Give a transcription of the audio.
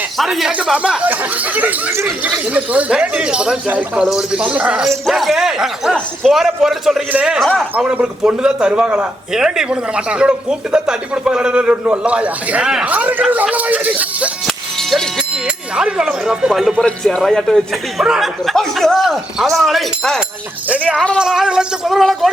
அட ஏங்க மாமா? இப்பதான் ஜாரி கலவோடு. ஏங்க, போற போறேன்னு சொல்றீங்களே, அவங்க நம்மளுக்கு பொண்ணுதான் தருவாங்களா? ஏண்டி பொண்ணு தர மாட்டான்? என்னோட கூப்பிட்டு தான் தட்டி கொடுப்பாங்களா? ரெண்டு வல்லவாயா? யாருக்கு நல்ல வாய்? ஏடி, யாருக்கு நல்ல வாய்? பல்லு புற செரையாட்ட வச்சுக்கிட்டு. அதானே. ஏடி, ஆனவாள 1000 லட்சம் குதிரை கோடி.